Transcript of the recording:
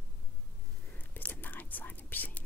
Bizim naçizane bir şeyin.